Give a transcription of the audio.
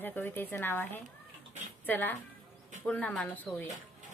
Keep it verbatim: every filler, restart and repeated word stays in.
माझ्या कवितेचं नाव आहे चला पुन्हा माणूस होऊया.